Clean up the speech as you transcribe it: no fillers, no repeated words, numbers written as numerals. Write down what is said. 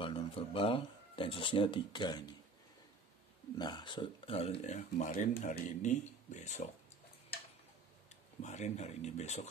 Non verbal, tensesnya tiga ini. Nah, ya, kemarin, hari ini, besok. Kemarin, hari ini, besok.